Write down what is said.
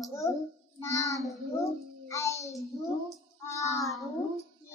3, 4, 5, 6.